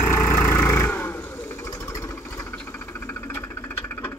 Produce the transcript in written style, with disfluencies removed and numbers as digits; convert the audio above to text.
(no speech)